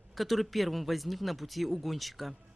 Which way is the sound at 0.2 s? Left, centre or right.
Centre.